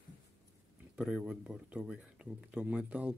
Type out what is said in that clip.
Привод бортових. Тобто метал.